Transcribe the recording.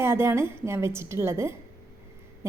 അതാണ് ഞാൻ വെച്ചിട്ടുള്ളത്.